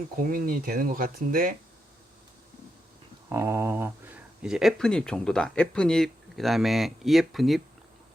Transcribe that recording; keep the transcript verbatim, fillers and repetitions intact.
고민이 되는 것 같은데 어 이제 F nib 정도다. F nib, 그 다음에 EF nib.